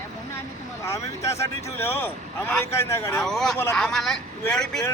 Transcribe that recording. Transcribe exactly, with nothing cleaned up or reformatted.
म्हणून आम्ही तुम्हाला आम्ही बी त्यासाठी ठेवले हो, आम्हाला काही नाही गाडी. अहो, बोला. आम्हाला गरिबी. वेळ वेळ.